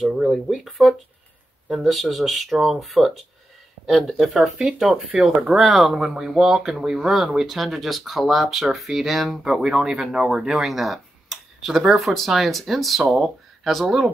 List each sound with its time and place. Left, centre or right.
0.3 s speech: centre
5.6 s speech: centre
9.4 s speech: centre
10.5 s speech: centre